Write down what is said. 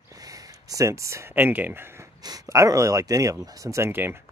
since Endgame. I haven't really liked any of them since Endgame.